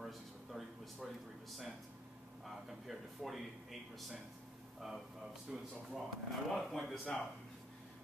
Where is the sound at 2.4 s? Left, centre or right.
Centre.